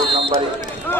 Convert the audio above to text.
নম্বরে।